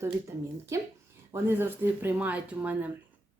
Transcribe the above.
То вітамінки. Вони завжди приймають у мене.